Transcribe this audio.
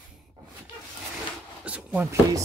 It's one piece.